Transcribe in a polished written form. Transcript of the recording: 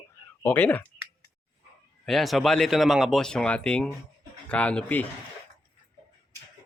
Okay na. Ayan, so bali ito na mga boss yung ating canopy.